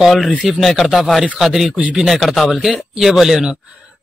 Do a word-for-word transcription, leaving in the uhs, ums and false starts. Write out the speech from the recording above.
Call receive नहीं करता फारिस कादरी, कुछ भी नहीं करता बोल के ये बोले उन्होंने।